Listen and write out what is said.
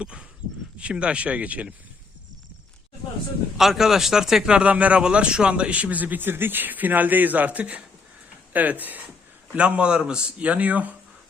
Şimdi aşağıya geçelim. Arkadaşlar, tekrardan merhabalar. Şu anda işimizi bitirdik. Finaldeyiz artık. Evet. Lambalarımız yanıyor.